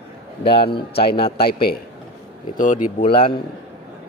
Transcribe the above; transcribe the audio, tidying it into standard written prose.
Dan China Taipei. Itu di bulan